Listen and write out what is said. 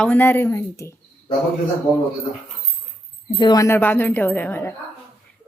लावणार आहे म्हणते. जा बघ, जा, बॉल होता. तो म्हणणार बांधून ठेवलंय मला.